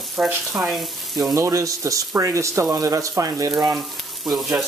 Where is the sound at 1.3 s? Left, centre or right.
Right.